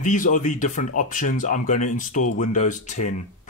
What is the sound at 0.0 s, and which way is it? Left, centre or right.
Speech, left.